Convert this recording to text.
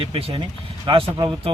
చెప్పేసి అని రాష్ట్ర ప్రభుత్వం.